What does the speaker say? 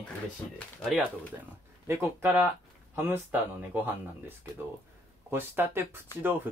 嬉しいです。ありがとうございます。で、こっからハムスターのね、ご飯なんですけど、こしたてプチ豆腐。